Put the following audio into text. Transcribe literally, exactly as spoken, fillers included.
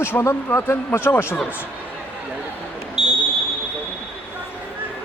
Alışmadan zaten maça başladınız.